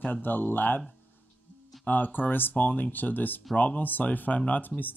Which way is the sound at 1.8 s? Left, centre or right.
Left.